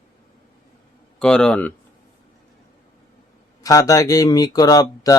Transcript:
করণ। ফাদাগে মিকরবদা।